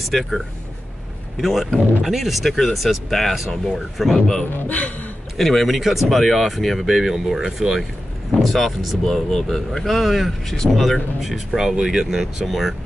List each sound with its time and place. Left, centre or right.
0.1 s speech: centre
1.4 s speech: centre
4.6 s speech: left
5.4 s speech: centre
8.5 s speech: centre
11.1 s speech: centre